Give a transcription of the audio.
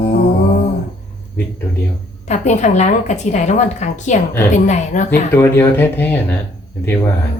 โอ้ วิทย์ตัวเดียว ถ้าเป็นข้างหลังก็สิได้รางวัลข้างเคียงก็เป็นได้เนาะ นี่ ค่ะ ตัวเดียวแท้ๆนะที่ว่า